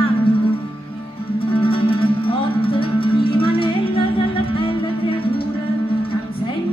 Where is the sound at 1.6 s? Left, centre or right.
Centre.